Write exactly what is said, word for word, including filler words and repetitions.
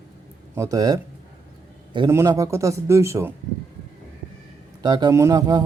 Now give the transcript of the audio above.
অতএব এখানে মুনাফা কত আছে? দুইশো টাকা মুনাফা।